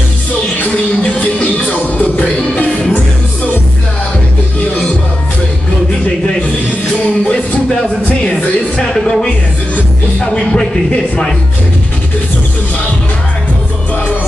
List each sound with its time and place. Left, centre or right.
1.4 s music: left
8.3 s music: left
8.9 s music: centre
10.3 s a sound: centre